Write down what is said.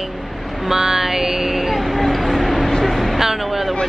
My, I don't know what other words.